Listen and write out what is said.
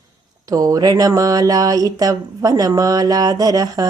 तोरणमालायितवनमालाधरः।